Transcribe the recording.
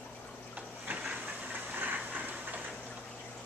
(no speech)